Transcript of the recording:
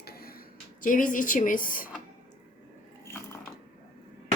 Ceviz içimiz.